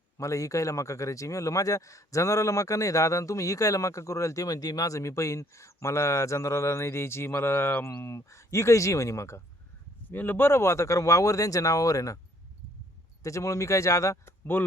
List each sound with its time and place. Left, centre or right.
0.2 s speech: left
10.1 s speech: left
13.2 s speech: left
14.5 s speech: left